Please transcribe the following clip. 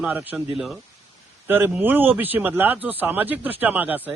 आरक्षण दिलं तर मूळ ओबीसी मधला जो सामाजिकदृष्ट्या मागास आहे.